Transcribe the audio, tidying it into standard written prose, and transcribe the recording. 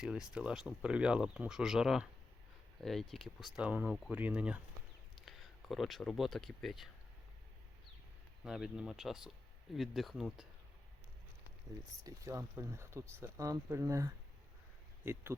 Цілий стелаж, ну, прив'яла, тому що жара, а я її тільки поставив на укорінення. Коротше, робота кипить. Навіть нема часу віддихнути. Дивіться, скільки ампельних. Тут все ампельне. І тут.